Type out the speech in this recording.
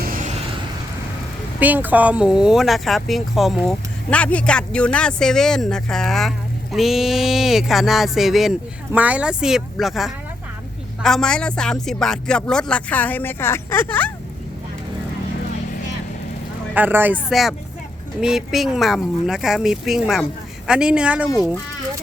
ปิ้งคอหมูนะคะ ปิ้งคอหมู หน้าพิกัดอยู่หน้าเซเว่นนะคะ นี่ค่ะหน้าเซเว่นไม้ละ10เหรอคะ ไม้ละ30 บาท เอาไม้ละ 30 บาทเกือบลดราคาให้ไหมคะ อร่อยแซ่บมีปิ้งหม่ำนะคะ มีปิ้งหม่ำอันนี้เนื้อหรือหมู